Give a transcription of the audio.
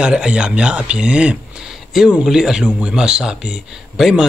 ရတဲ့အရာများအပြင် ဧဝံဂေလိအလှူငွေမှစပြီး ဗိမာန်